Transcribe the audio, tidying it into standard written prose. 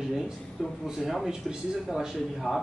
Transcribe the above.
Emergência, então que você realmente precisa que ela chegue rápido.